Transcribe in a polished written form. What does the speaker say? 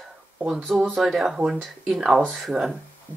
Und so soll der Hund ihn ausführen.